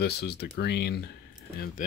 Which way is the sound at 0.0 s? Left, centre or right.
Left.